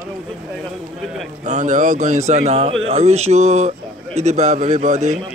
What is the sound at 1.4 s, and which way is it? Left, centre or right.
Speech, right.